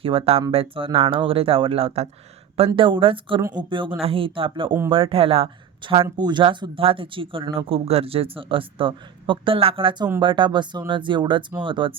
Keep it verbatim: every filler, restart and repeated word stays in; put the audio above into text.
किंवा तांब्याचं नाणं वगैरे त्यावर लावतात. पण तेवढंच करून उपयोग नाही, तर आपल्या उंबरठ्याला छान पूजासुद्धा त्याची करणं खूप गरजेचं असतं. फक्त लाकडाचा उंबरठा बसवणंच एवढंच महत्त्वाचं.